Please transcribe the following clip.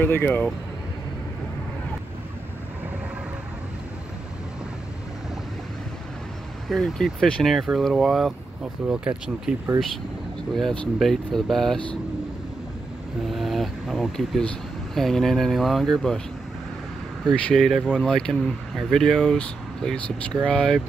There they go. We're gonna keep fishing here for a little while. Hopefully we'll catch some keepers so we have some bait for the bass. I won't keep you hanging in any longer, but appreciate everyone liking our videos. Please subscribe.